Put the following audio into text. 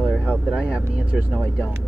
Health that I have? And the answer is no, I don't.